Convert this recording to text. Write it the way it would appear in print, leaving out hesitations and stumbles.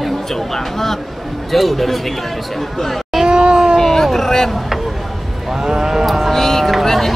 Jauh banget. Jauh dari sini ke Indonesia. Keren. Wah. Ih, keren ini.